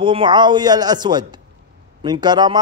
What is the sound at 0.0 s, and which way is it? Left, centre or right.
Speech, centre.